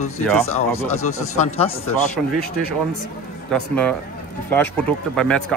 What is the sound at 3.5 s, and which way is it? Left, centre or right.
Speech, centre.